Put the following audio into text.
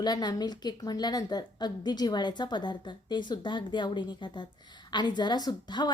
मुलांना milk cake म्हटल्यानंतर अगदी जिव्हाळ्याचा पदार्थ, ते सुद्धा अगदी आवडीने खातात आणि जरासुद्धा.